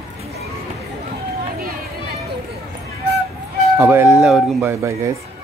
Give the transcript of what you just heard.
അപ്പോൾ എല്ലാവർക്കും bye bye guys.